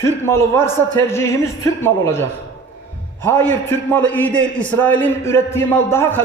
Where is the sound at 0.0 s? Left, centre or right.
Centre.